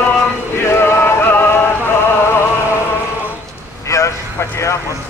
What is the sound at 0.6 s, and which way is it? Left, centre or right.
Music, left.